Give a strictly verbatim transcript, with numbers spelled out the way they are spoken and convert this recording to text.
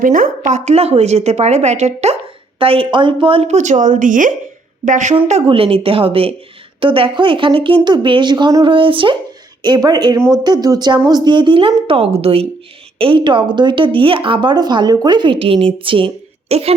না, পাতলা হয়ে যেতে পারে ব্যাটারটা, তাই অল্প অল্প জল দিয়ে বেসনটা গুলে নিতে হবে। তো দেখো, এখানে কিন্তু বেশ ঘন রয়েছে। এবার এর মধ্যে দু চামচ দিয়ে দিলাম টক দই। এই টক দইটা দিয়ে আবারও ভালো করে ফেটিয়ে নিচ্ছি। এখানে।